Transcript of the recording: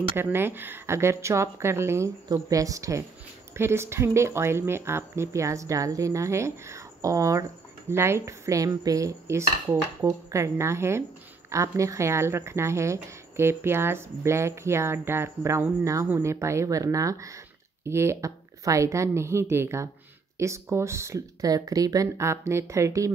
करना है। अगर चॉप कर लें तो बेस्ट है। फिर इस ठंडे ऑयल में आपने प्याज डाल देना है और लाइट फ्लेम पे इसको कुक करना है। आपने ख्याल रखना है कि प्याज ब्लैक या डार्क ब्राउन ना होने पाए, वरना ये अब फ़ायदा नहीं देगा। इसको तकरीबन आपने 30।